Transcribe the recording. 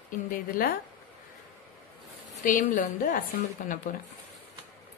இந்த இதில் ஃப்ரேமில் வந்து அசம்பிள் பண்ண போகிறேன்.